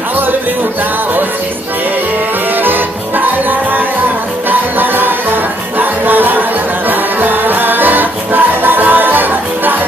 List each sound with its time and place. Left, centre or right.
2.6 s music: right